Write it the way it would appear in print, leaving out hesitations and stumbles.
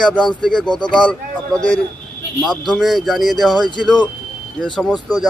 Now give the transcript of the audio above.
Branch থেকে গতকাল আপনাদের মাধ্যমে জানিয়ে দেওয়া হয়েছিল যে সমস্ত।